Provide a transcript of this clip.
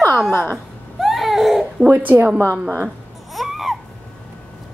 Mama. What tell Mama?